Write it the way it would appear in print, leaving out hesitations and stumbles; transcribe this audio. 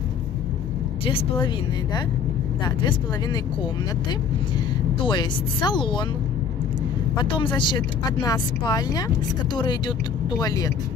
2,5, да? Да, 2,5 комнаты. То есть салон, потом, значит, одна спальня, с которой идет туалет.